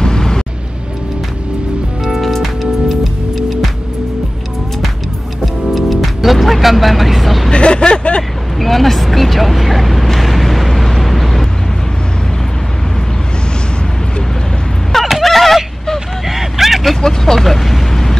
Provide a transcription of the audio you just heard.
Look like I'm by myself. You want to scooch over? Let's close it.